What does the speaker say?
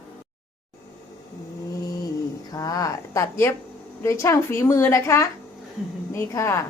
นี่ค่ะ ตัดเย็บโดยช่างฝีมือนะคะ นี่ค่ะ